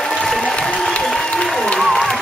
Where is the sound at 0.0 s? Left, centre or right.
Centre.